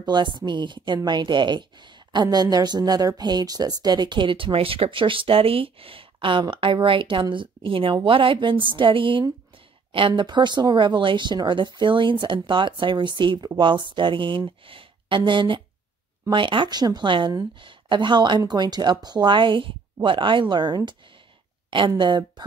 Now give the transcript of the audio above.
Blessed me in my day. And then there's another page that's dedicated to my scripture study. I write down, what I've been studying and the personal revelation or the feelings and thoughts I received while studying. And then my action plan of how I'm going to apply what I learned and the